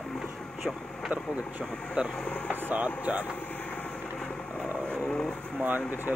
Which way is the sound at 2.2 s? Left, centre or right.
Left.